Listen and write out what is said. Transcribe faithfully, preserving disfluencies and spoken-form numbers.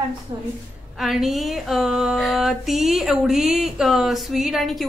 Sorry. आणि अं, ती एवढी स्वीट आणि क्यूट.